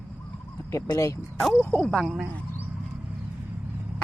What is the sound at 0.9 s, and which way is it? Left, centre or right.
Speech, left.